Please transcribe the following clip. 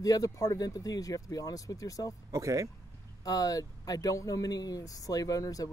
The other part of empathy is you have to be honest with yourself. Okay. I don't know many slave owners that